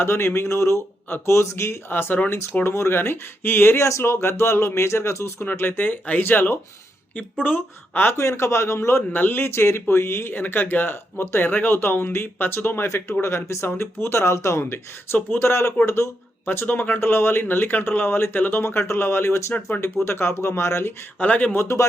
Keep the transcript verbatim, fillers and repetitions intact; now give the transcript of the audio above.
ఆదోని, ఎమ్మిగనూరు, కోస్గి, ఆ సరౌండింగ్స్ కోడుమూరు కానీ ఈ ఏరియాస్లో గద్వాల్లో మేజర్గా చూసుకున్నట్లయితే ఐజాలో ఇప్పుడు ఆకు వెనక భాగంలో నల్లి చేరిపోయి వెనక మొత్తం ఎర్రగా అవుతా ఉంది. పచ్చదోమ ఎఫెక్ట్ కూడా కనిపిస్తూ ఉంది. పూత రాలుతూ ఉంది. సో పూత రాలకూడదు, పచ్చదోమ కంట్రోల్ అవ్వాలి, నల్లి కంట్రోల్ అవ్వాలి, తెల్లదోమ కంట్రోల్ అవ్వాలి, వచ్చినటువంటి పూత కాపుగా మారాలి. అలాగే మొద్దు.